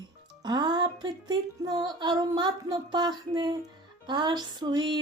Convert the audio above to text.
Апетитно, ароматно пахне, аж слина.